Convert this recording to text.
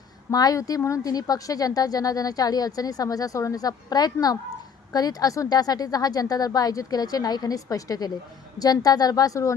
महायुती म्हणून तिन्ही पक्ष जनता जनार्दनाच्या अडीअडचणी, समस्या सोडवण्याचा प्रयत्न करीत असून त्यासाठीच हा जनता दरबार आयोजित केल्याचे नाईक यांनी स्पष्ट केले. जनता दरबार सुरू.